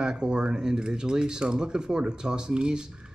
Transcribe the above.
Or individually. So I'm looking forward to tossing these.